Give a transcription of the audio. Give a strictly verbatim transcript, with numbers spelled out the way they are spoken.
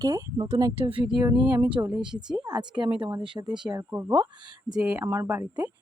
কে নতুন একটা ভিডিও নিয়ে আমি চলে এসেছি। আজকে আমি তোমাদের সাথে শেয়ার করব যে আমার বাড়িতে।